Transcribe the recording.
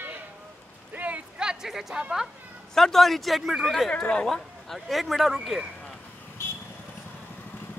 ये इसका अच्छे से छापा। सर थोड़ा नीचे एक मिनट रुकिए, थोड़ा हुआ एक मिनट और रुकिए।